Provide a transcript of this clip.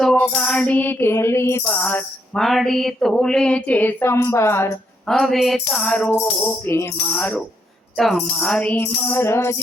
તો ગાંડી ગેલી બાર, માડી તું લેજે સંભાર. હવે તારો કે મારો, તમારી મરજી.